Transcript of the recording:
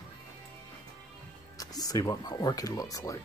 See what my orchid looks like.